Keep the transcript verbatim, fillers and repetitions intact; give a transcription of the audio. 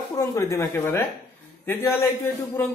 পূৰণ কৰি দিম একেবাৰে। তেতিয়াহ'লে এইটো এইটো পূৰণ।